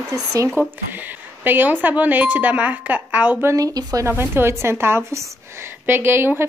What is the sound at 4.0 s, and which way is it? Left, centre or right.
A woman's voice, right.